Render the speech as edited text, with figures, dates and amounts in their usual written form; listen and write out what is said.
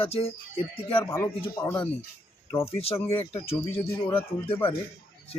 কাছে এর থেকে আর ভালো কিছু পাওনা নেই। ট্রফির সঙ্গে একটা ছবি যদি ওরা তুলতে পারে।